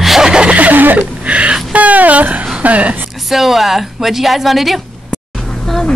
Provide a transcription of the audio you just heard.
So, what do you guys want to do?